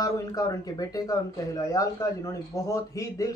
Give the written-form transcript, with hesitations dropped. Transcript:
हूँ इनका और इनके बेटे का, उनके अहल अयाल का, जिन्होंने बहुत ही दिल।